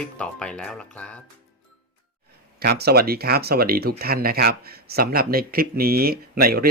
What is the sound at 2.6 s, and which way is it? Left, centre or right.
Speech, right.